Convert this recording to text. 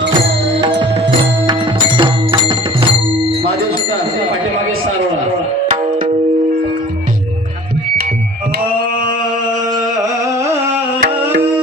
महादेव सुद्धा पाठीमागे सारोळा.